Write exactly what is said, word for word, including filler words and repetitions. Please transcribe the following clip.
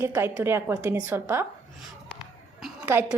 ಕಾಯಿ ತುರಿ ಹಾಕ್ಕೊಳ್ತೀನಿ ಸ್ವಲ್ಪ. ಕಾಯಿ ತುರಿ.